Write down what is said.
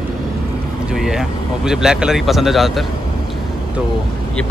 जो ये है, और मुझे ब्लैक कलर ही पसंद है ज़्यादातर। तो ये।